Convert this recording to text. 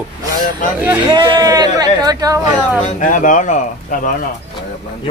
Layap mandi. Lek dawa-dawa. Tambah ono, tambah ono.